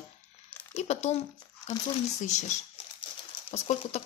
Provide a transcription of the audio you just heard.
И потом концов не сыщешь. Поскольку